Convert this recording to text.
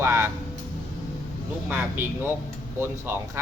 ว่า ลูกหมากปีกนกบนสองข้าง